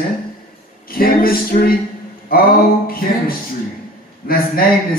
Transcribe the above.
Chemistry, oh chemistry. Let's name this.